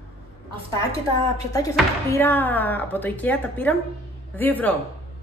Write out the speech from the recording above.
Αυτά και τα πιατάκια αυτά τα πήρα από το IKEA, τα πήρα 2 ευρώ.